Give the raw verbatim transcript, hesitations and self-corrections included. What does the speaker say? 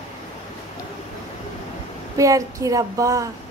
প্যার কি রাব্বা।